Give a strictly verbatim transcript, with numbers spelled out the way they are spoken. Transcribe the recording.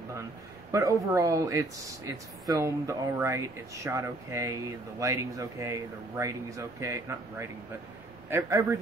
Done. But overall, it's it's filmed all right, it's shot okay, the lighting's okay, the writing's okay. Not writing, but everything.